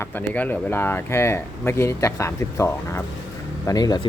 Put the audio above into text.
ครับตอนนี้ก็เหลือเวลาแค่เมื่อกี้นี้จาก 32 นะครับ ตอนนี้เหลือ